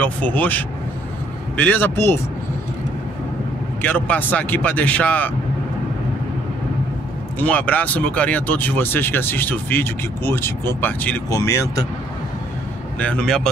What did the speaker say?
Belford Roxo. Beleza, povo? Quero passar aqui para deixar um abraço, meu carinho a todos vocês que assistem o vídeo, que curte, compartilha, comenta, né? Não me